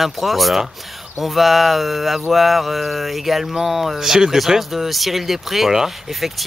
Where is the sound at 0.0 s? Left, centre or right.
Centre.